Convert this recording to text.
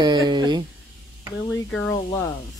Lily Girl Love.